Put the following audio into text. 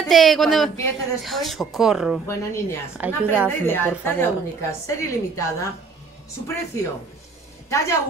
Cuando empiece después. Socorro. Bueno, niñas, una prenda ideal, por favor. Talla única, serie limitada. Su precio, talla